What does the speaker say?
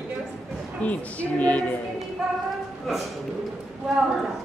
He cheated. Well done.